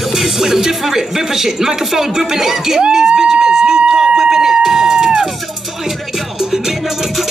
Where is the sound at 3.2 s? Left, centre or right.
Right.